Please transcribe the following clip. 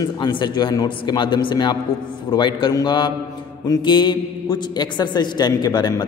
Answer जो है notes के माध्यम से मैं आपको प्रोवाइड करूंगा। उनके कुछ एक्सरसाइज टाइम के बारे में।